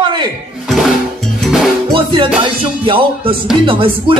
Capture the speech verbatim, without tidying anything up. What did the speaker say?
我这个大商朝，就是恁两个是阮。